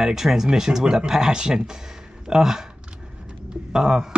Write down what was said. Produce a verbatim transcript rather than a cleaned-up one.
Transmissions with a passion. Uh, uh.